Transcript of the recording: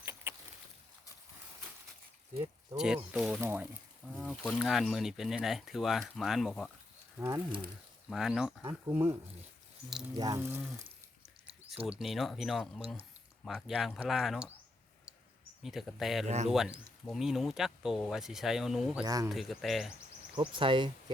เจ็ดโต เจ็ดโตหน่อย อ้าว ผลงานมื้อนี้เป็นจั่งใด ถือว่าหมานบ่พ่อ หมาน หมานเนาะ หมานคู่มื้อ ยาง สูตรนี้เนาะพี่น้อง เบิ่งหมากยางพาราเนาะ มีแต่กระแตล้วนๆ บ่มีหนูจักโต ว่าสิใส่เอาหนู ยาง ถือกระแต กบใส่